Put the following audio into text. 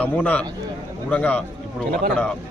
నమూనా కూడా ఇప్పుడు అక్కడ.